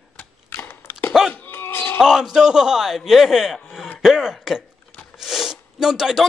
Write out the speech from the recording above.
Oh, I'm still alive! Yeah! Yeah! Okay. Don't die, don't.